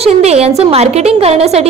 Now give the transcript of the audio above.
शिंदे यांचं मार्केटिंग करण्यासाठी.